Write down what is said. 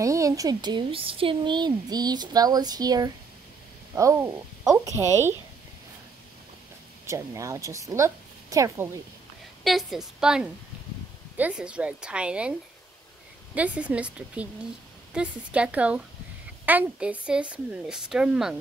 Can you introduce to me these fellas here? Oh, okay. Now just look carefully. This is Bunny. This is Red Titan. This is Mr. Piggy. This is Gecko. And this is Mr. Monkey.